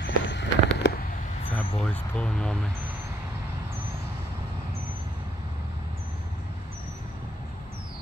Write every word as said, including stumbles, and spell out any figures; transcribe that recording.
Fat boy's pulling on me.